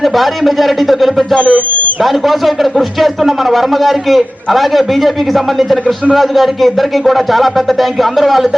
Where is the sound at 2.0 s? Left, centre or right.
Centre.